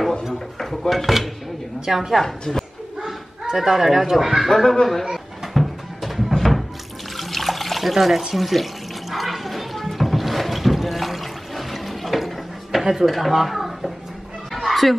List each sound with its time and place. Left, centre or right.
0.3 s speech: centre
2.2 s a woman's voice: centre
3.1 s speech: centre
4.5 s a woman's voice: centre
5.0 s music: centre
7.2 s water: centre
8.4 s speech: centre
9.1 s a sound: centre
14.5 s fowl: centre